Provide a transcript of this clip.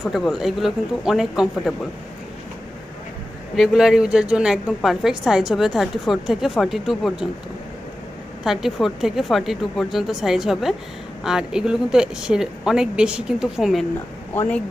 Comfortable, এগুলো কিন্তু অনেক কমফোর্টেবল। রেগুলার ইউজের জন্য একদম পারফেক্ট। সাইজ হবে 34 থেকে 42 পর্যন্ত, 34 থেকে 42 পর্যন্ত সাইজ হবে। আর এগুলো কিন্তু অনেক বেশি কিন্তু ফোমের না, অনেক।